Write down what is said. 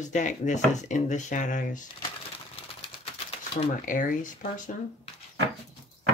Deck. This is In the Shadows. It's for my Aries person.